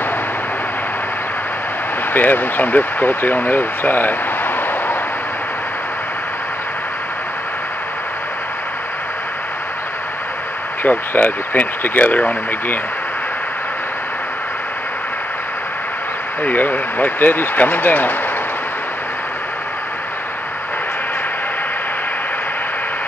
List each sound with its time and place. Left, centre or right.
2.1 s speech: left
11.1 s speech: left
16.4 s speech: left